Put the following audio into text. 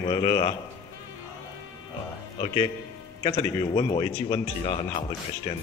啊。OK，刚才你有问我一句问题了，很好的 question。